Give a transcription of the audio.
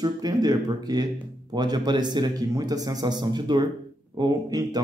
Surpreender, porque pode aparecer aqui muita sensação de dor ou então